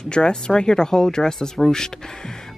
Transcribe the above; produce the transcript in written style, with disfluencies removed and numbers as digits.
Dress right here, the whole dress is ruched.